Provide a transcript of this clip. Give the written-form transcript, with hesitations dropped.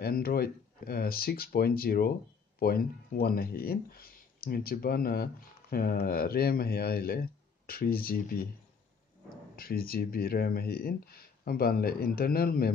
Android 6.0.1 ahin. Hiche bana RAM ahi ahile 3 GB, 3 GB RAM ahin. Aban le internal